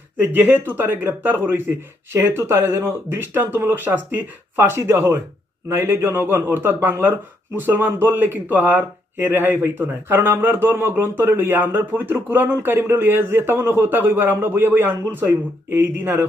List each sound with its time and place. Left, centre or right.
0.2 s speech: right
2.1 s speech: right